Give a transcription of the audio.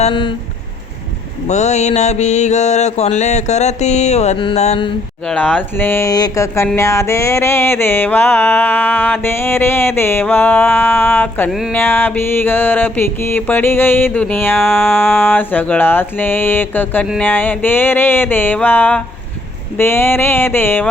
बहीण बिगर कोणले करती वंदन. सगळासले एक कन्या दे रे देवा, दे रे देवा. कन्या बिगर फिकी पडी गई दुनिया. सगळासले एक कन्या दे रे देवा, दे रे देवा.